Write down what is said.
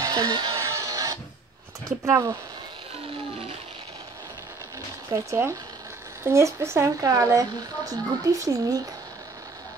Czemu? Takie prawo. Czekajcie. To nie jest piosenka, ale taki głupi filmik.